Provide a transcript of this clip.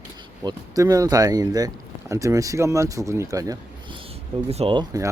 뭐 뜨면 다행인데 안 뜨면 시간만 죽으니까요. 여기서 그냥.